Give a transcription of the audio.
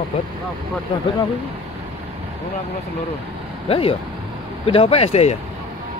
Robot. Robot. Robot mlaku iki. Oh, mlaku seluruh. Lah iya. Pindah OPS deh ya.